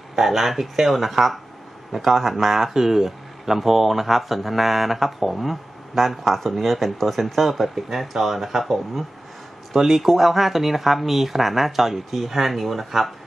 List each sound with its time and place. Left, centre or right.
0.1 s speech: centre